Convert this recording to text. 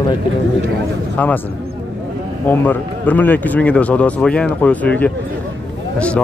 12dan bermadim. Hammasini. 11 1 million 200 mingga deb savdosi bo'lgan, qo'y suyiga.